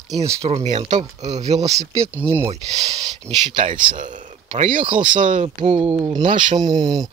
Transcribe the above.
Инструментов. Велосипед не мой, не считается. Проехался по нашему.